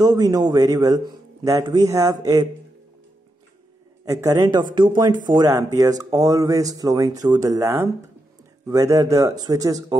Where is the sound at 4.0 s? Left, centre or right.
Centre.